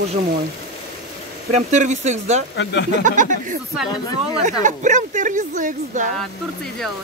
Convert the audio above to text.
Боже мой. Прям Тервисекс, да? Да. С сусальным золотом. Прям Тервисекс, да. Да, в Турции делала.